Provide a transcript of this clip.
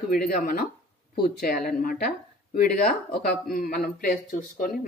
విడిగా మనం పూజ చేయాలన్నమాట. విడిగా ఒక మనం ప్లేస్ చూసుకొని.